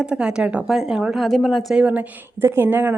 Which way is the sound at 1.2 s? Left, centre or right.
Centre.